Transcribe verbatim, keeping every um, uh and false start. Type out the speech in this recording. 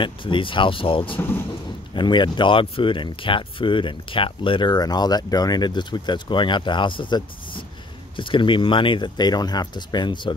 To these households. And we had dog food and cat food and cat litter and all that donated this week that's going out to houses. That's just gonna be money that they don't have to spend, so.